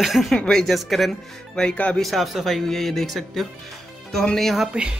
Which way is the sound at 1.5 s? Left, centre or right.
Centre.